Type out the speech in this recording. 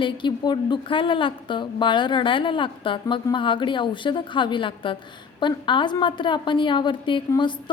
की पोट दुखायला लागतं, बाळं रडायला लागतात, मग महागडी औषधं खावी लागतात. पण आज मात्र आपण यावरती एक मस्त.